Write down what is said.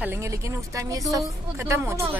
लेंगे, लेकिन उस टाइम ये सब खत्म हो चुका।